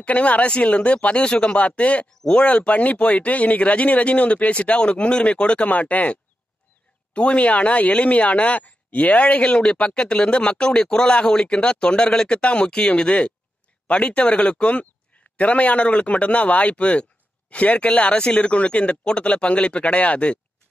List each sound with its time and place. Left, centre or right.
0.0 s speech: left
5.7 s speech: left
7.2 s speech: left
18.1 s speech: left